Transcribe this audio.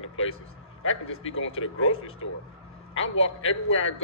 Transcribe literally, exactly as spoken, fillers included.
To places. I can just be going to the grocery store. I walk everywhere I go.